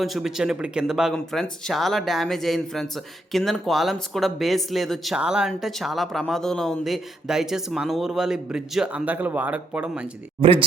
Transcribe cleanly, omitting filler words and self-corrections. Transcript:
చూపించాను, ఇప్పుడు కింద భాగం ఫ్రెండ్స్ చాలా డ్యామేజ్ అయింది ఫ్రెండ్స్. కిందన కాలమ్స్ కూడా బేస్ లేదు. చాలా అంటే చాలా ప్రమాదంలో ఉంది. దయచేసి మన ఊరు వాళ్ళు బ్రిడ్జ్ అందాకలు వాడకపోవడం మంచిది. బ్రిడ్జ్.